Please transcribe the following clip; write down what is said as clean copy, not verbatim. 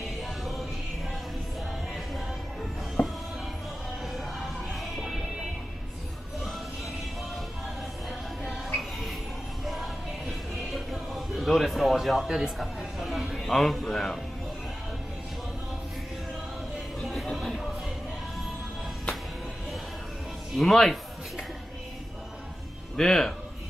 どうですか、お味は。どうですか？あのっすね。うまいっす。で、